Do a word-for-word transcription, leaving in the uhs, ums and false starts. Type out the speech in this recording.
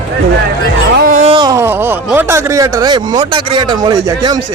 ઓહો, મોટા ક્રિએટર, એ મોટા ક્રિએટર મળી ગયા. કેમ છે?